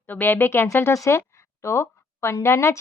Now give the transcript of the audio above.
તો બે બે કેન્સલ થશે, તો 15ના.